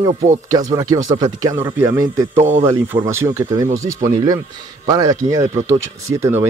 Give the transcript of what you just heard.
Podcast. Bueno, aquí vamos a estar platicando rápidamente toda la información que tenemos disponible para la quiniela de ProTouch 790.